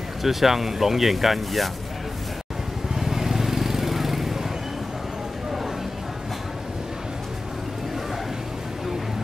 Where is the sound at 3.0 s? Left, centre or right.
Centre.